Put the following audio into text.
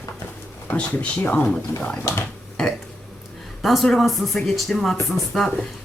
Başka bir şey almadım galiba. Evet. Daha sonra Watsons'a geçtim. Watsons'ta